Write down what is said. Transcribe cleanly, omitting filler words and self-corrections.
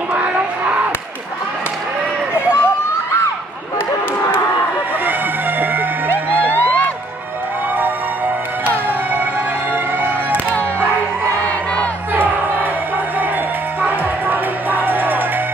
มาแล้วครับ